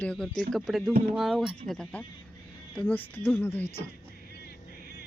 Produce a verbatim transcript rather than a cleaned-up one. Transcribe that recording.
करते. कपडे धुवून वाळू घातलेत आता, तर मस्त धुणं धुवायचं.